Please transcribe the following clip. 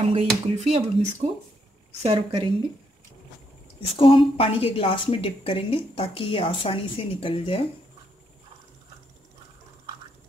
जम गई ये कुल्फ़ी। अब हम इसको सर्व करेंगे। इसको हम पानी के ग्लास में डिप करेंगे ताकि ये आसानी से निकल जाए।